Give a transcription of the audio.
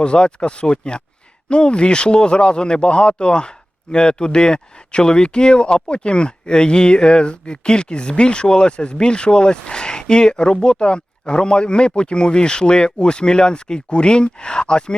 Козацька сотня. Ну, війшло зразу небагато туди чоловіків, а потім її кількість збільшувалася, збільшувалась. І робота громад... Ми потім увійшли у Смілянський курінь, а